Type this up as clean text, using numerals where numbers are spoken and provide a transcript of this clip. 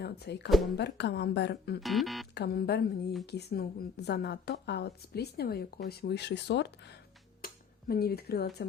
Оцей камамбер, камамбер мені якийсь, ну, занадто, а от з пліснява якогось вищий сорт мені відкрила це.